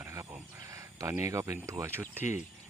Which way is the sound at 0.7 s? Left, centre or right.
Right.